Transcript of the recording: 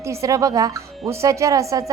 तिसरं बघा, उसाच्या रसाचा.